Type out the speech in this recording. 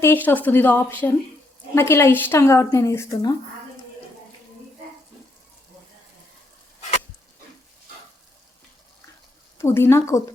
Taste వస్తుంది. ఇది option, నాకు ఇలా ఇష్టం కాబట్టి నేను ఇస్తున్నా. పుదీనా.